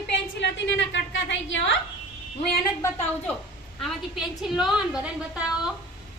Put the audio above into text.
Pencil હતી ને એના કટકા થઈ ગયા હો. હું એને જ બતાવું. જો, આમાંથી પેન્સિલ લો અને બધાને બતાવો.